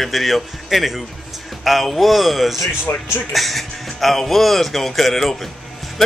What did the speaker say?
Video. Anywho, I was Tastes like chicken. I was gonna cut it open. Let